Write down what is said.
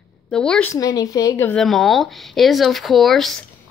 The worst minifig of them all is, of course,